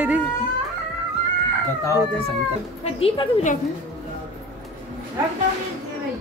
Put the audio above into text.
बताओ तो सही। दीपक भी रखूं।